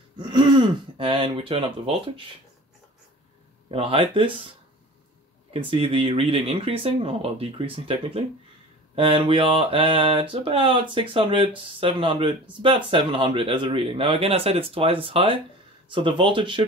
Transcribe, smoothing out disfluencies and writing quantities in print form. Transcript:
And we turn up the voltage. I'm gonna hide this. You can see the reading increasing, or well, decreasing technically. And we are at about 600, 700, it's about 700 as a reading. Now again, I said it's twice as high, so the voltage should